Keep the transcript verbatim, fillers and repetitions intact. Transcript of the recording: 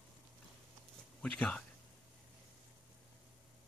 What you got?